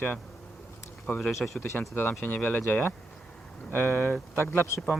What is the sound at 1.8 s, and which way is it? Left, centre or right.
Speech, left.